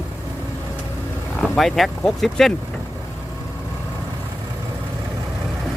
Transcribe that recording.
ใบแท็ก60 เส้น